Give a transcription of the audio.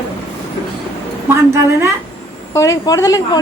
পান খাবে না? পরে পরে তাহলে।